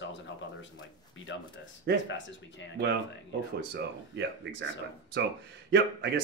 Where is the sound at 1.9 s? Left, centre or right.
Right.